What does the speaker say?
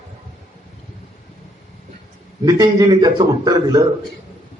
नितीनजींनी त्याचं उत्तर दिलं.